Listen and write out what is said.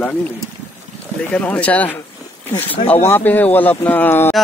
अच्छा है ना। और वहाँ पे है वो वाला अपना।